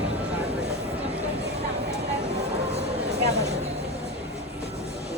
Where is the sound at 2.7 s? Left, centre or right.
Right.